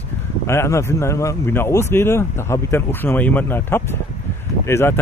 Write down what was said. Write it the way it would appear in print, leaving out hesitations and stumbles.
Alle anderen finden dann immer irgendwie eine Ausrede. Da habe ich dann auch schon mal jemanden ertappt, der sagt,